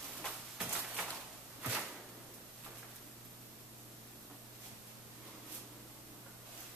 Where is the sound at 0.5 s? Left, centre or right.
Centre.